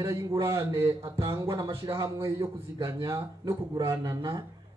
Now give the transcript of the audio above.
Y'ingurane atangwa n'amashirahamwe yo kuziganya no kuguranana.